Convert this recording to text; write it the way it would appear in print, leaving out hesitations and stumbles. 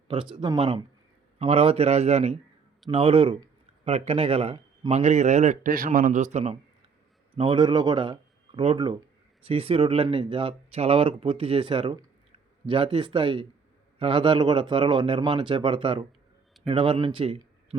ప్రస్తుతం మనం అమరావతి రాజధాని నవులూరు ప్రక్కనే గల మంగళగిరి రైల్వే స్టేషన్ మనం చూస్తున్నాం. నవలూరులో కూడా రోడ్లు, సీసీ రోడ్లన్నీ చాలా వరకు పూర్తి చేశారు. జాతీయ స్థాయి రహదారులు కూడా త్వరలో నిర్మాణం చేపడతారు. నిడమర్రు నుంచి.